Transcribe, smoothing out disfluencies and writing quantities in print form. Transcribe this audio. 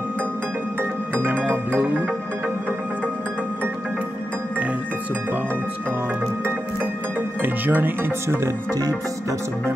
A Memoir Blue, and it's about a journey into the deep steps of memory.